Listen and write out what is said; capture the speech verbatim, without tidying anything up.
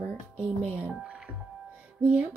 Amen. The